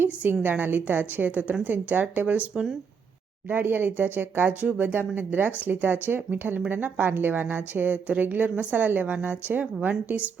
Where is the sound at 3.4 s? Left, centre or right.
Right.